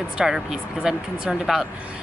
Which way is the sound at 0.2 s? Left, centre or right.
Centre.